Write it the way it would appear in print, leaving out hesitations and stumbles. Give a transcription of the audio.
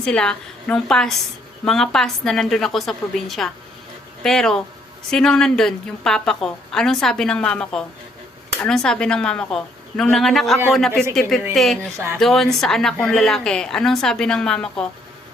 Sila nung past, mga past na nandun ako sa probinsya. Pero, sino ang nandun? Yung papa ko. Anong sabi ng mama ko? Anong sabi ng mama ko? Nung nanganak ako na Kasi 50-50 kinuwento niya sa akin. doon sa anak kong lalaki, anong sabi ng mama ko?